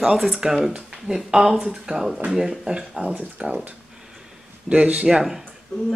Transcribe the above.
Altijd koud. Heeft altijd koud. Die heeft echt altijd koud. Dus ja.